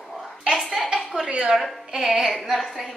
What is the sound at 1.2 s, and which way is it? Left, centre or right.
Speech, right.